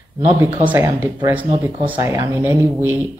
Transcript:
Not because I am depressed, not because I am in any way.